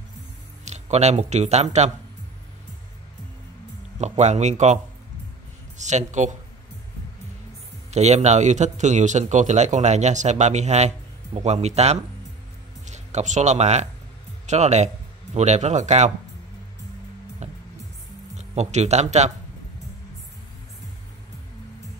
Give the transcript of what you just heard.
Con này 1.800.000. Bọc vàng nguyên con. Senko. Chị em nào yêu thích thương hiệu Senko thì lấy con này nha, size 32, bọc vàng 18. Cọc số la mã, rất là đẹp, độ đẹp rất là cao. 1.800.000.